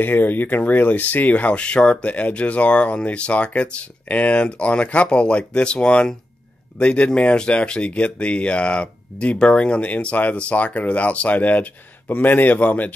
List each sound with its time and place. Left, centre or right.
0.0 s speech: left